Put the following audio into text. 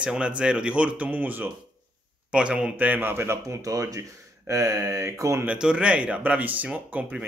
1-0 di Cortomuso, poi siamo un tema per l'appunto oggi con Torreira, bravissimo, complimenti.